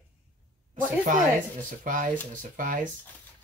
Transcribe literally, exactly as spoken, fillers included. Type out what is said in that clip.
A What is it? surprise and a surprise and a surprise.